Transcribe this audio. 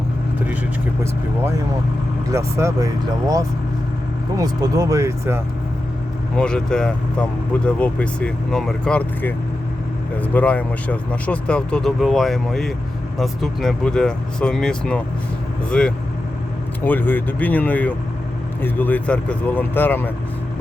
Трішечки поспіваємо для себе і для вас. Кому сподобається, можете, там буде в описі номер картки. Збираємо зараз на шосте авто, добиваємо, і наступне буде совмісно з Ольгою Дубініною із Білої Церкви, з волонтерами.